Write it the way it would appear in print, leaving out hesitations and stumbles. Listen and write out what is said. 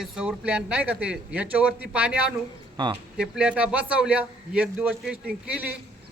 सौर प्लॅन्ट नाही का, ते याच्यावरती पाणी आणू. ते प्लेटा बसवल्या, एक दिवस टेस्टिंग केली.